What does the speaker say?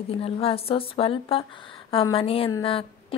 ಇದ್ದೀನಲ್ವಾ, so ಸ್ವಲ್ಪ ಮನೆಯನ್ನು.